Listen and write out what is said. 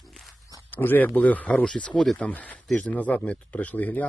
Вже як були хороші сходи, там тиждень назад ми тут пройшли.